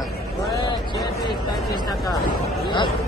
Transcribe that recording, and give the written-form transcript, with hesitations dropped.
6 piece 35 টাকা।